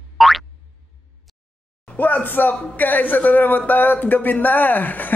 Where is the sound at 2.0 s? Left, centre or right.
Left.